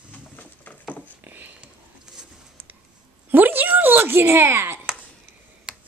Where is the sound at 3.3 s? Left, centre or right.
Right.